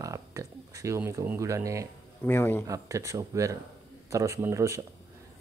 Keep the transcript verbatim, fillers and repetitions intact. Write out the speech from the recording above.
Update Xiaomi keunggulannya MIUI. Update software terus menerus.